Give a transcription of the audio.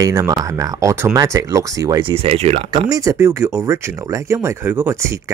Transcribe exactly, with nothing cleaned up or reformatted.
啊嘛，係咪啊？Automatic 六時位置寫住啦。咁呢隻錶叫 Original 咧，因為佢嗰個設計。